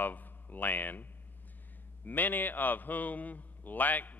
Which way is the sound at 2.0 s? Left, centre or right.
Left.